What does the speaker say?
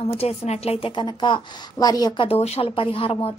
చేసినట్లయితే కనుక వారి యొక్క దోషాలు పరిహారం అవుతాయి.